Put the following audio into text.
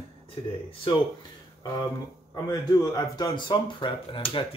Today. So I'm going to do, I've done some prep and I've got